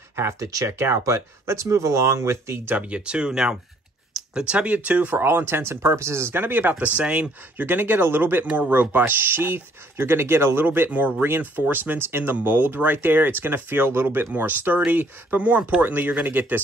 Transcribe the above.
have to check out. But let's move along with the W2. Now, the W2, for all intents and purposes, is going to be about the same. You're going to get a little bit more robust sheath. You're going to get a little bit more reinforcements in the mold right there. It's going to feel a little bit more sturdy. But more importantly, you're going to get this